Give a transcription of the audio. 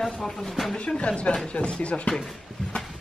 Das war schon ein bisschen grenzwertig jetzt, dieser Stink.